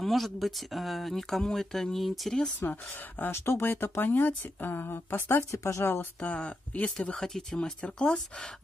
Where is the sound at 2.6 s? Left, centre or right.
Left.